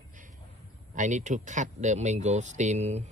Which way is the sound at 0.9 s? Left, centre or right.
Right.